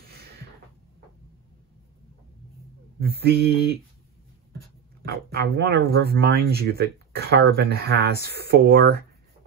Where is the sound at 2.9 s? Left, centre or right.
Right.